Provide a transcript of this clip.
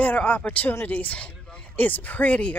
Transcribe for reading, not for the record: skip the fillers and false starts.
Better opportunities. It's prettier.